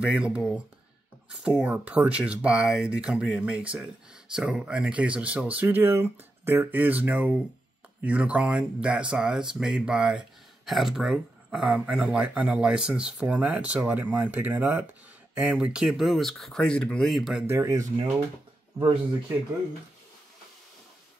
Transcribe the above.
Available for purchase by the company that makes it. So in the case of the Solo Studio, there is no Unicron that size made by Hasbro in a licensed format, so I didn't mind picking it up. And with Kid Buu, it's crazy to believe, but there is no versions of Kid Buu.